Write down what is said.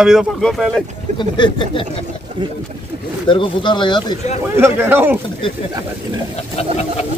अभी तो पकड़ो पहले। तेरे को बुखार लग जाती। वही तो कह रहा हूँ।